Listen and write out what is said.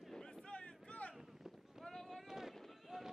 بالزايد كان.